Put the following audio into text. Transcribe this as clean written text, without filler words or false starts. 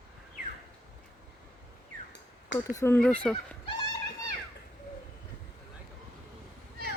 কত সুন্দর সব।